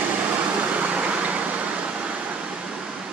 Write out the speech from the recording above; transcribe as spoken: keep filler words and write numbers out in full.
(no speech)